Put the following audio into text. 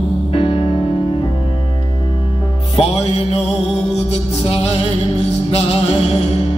For you know that the time is nigh.